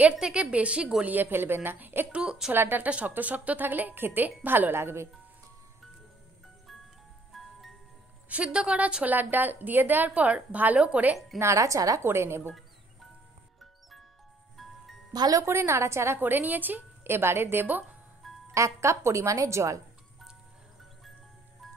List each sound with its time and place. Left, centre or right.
0.2 s a woman's voice: centre
1.0 s a woman's voice: right
2.1 s a woman's voice: centre
2.5 s a woman's voice: right
7.3 s music: centre
8.3 s a woman's voice: centre
11.3 s speech: right
12.0 s a woman's voice: right
14.6 s music: centre
15.4 s a woman's voice: right
16.2 s a woman's voice: right
18.5 s speech: right